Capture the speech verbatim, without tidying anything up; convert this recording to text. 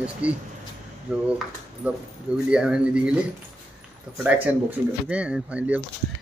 इसकी जो मतलब जो भी लिया है मैंने निधि के लिए, तो फटाक से अनबॉक्सिंग कर चुके हैं। एंड फाइनली अब।